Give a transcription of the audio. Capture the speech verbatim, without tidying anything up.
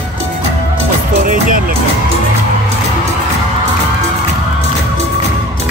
Storage አለቀ።